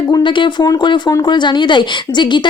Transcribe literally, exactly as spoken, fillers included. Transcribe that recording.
গুন্ডাকে phone করে phone করে জানিয়ে দেয় যে গীতা।